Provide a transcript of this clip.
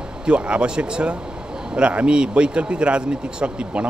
त्यो आवश्यक छ र हामी वैकल्पिक राजनीतिक शक्ति बनाउन।